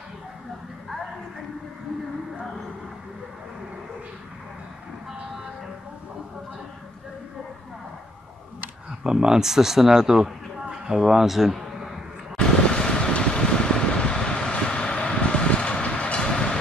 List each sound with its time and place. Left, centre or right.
9.0 s a man's voice: centre
12.4 s vehicle: centre